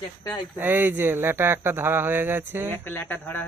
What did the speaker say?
এই যে ল্যাটা একটা ধরা হয়ে গেছে। একটা ল্যাটা ধরা।